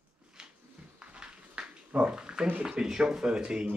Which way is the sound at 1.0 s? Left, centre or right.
Right.